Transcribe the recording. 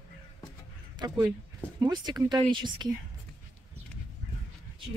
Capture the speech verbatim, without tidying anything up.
Такой мостик металлический.